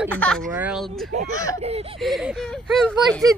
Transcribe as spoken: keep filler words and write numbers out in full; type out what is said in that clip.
In the world. For